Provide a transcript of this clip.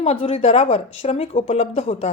मजुरी दरावर श्रमिक उपलब्ध होतात.